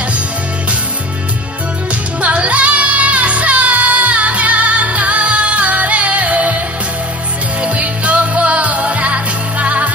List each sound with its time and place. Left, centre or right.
2.2 s music: right
7.6 s music: right